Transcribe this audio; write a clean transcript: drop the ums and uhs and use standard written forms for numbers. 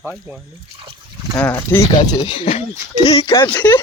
হ্যাঁ, ঠিক আছে, ঠিক আছে।